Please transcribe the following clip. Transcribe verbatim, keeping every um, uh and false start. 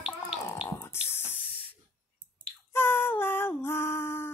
La la la.